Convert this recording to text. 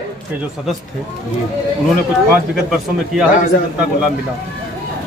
के जो सदस्य थे उन्होंने कुछ 5 विगत वर्षों में किया है जिससे जनता को लाभ मिला।